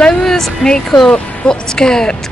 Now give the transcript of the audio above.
Clothes, makeup, butt skirt.